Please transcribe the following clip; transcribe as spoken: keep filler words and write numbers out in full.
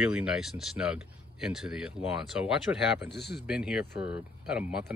Really nice and snug into the lawn. So watch what happens. This has been here for about a month and